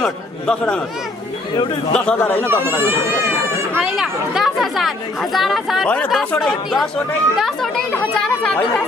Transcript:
Note, 10वटा note, 10,000 होइन, 10वटा note. होइन, 10,000, हजार हजार। होइन, 10वटै, 10वटै। 10वटै, हजार हजार। होइन।